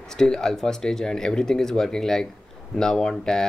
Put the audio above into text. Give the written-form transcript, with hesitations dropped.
Still alpha stage and everything is working like now on tab.